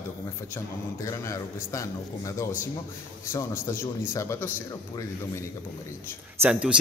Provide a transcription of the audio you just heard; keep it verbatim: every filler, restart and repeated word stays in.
Come facciamo a Montegranaro quest'anno, come ad Osimo, sono stagioni di sabato sera oppure di domenica pomeriggio. Senti,